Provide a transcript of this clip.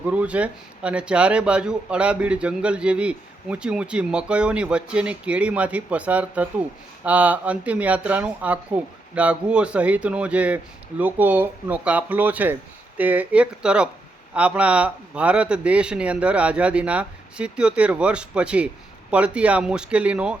અઘરું છે અને ચારે બાજુ અડાબીડ જંગલ જેવી ઊંચી ઊંચી મકઈઓની વચ્ચેની કેડીમાંથી પસાર થતું આ અંતિમ યાત્રાનું આખું ડાઘુઓ સહિતનો જે લોકોનો કાફલો છે તે એક તરફ આપણા ભારત દેશની અંદર આઝાદીના 77 વર્ષ પછી પડતી આ મુશ્કેલીનો.